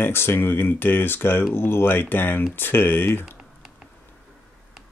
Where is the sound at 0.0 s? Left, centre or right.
Left.